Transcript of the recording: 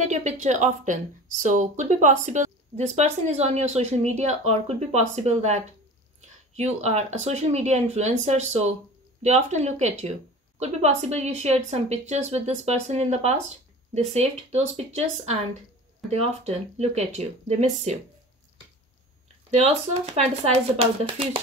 At your picture often, so could be possible this person is on your social media, or could be possible that you are a social media influencer, so they often look at you. Could be possible you shared some pictures with this person in the past. They saved those pictures and they often look at you. They miss you. They also fantasize about the future.